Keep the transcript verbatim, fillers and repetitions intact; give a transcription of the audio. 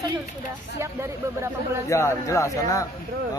Sudah siap dari beberapa bulan. Ya jelas, karena.